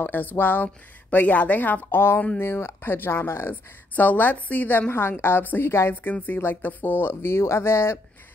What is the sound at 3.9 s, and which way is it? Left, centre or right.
Speech, left.